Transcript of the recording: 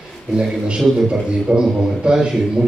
En la que nosotros participamos como espacio y muchos.